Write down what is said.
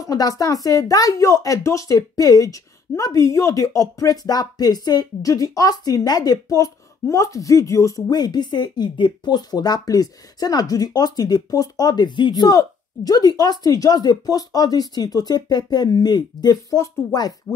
Understand say that Yul Edochie page, not be Yul dey operate that page. Say Judy Austin now they post most videos wey be say e dey post for that place. Say now Judy Austin they post all the videos. So Judy Austin just they post all these things to take pepper May, the first wife.